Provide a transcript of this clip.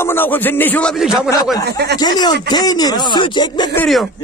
Amına koyayım senin ne işin olabilir ki amına koyayım. Geliyorsun peynir, süt, ekmek veriyorsun.